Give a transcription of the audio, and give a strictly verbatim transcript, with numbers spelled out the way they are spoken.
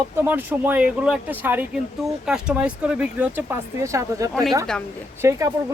বর্তমান সময়ে এগুলো একটা শাড়ি কিন্তু কাস্টমাইজ করে বিক্রি হচ্ছে পাঁচ থেকে সাত হাজার টাকা। অনেক দাম দিয়ে। সেই কাপড়গুলো।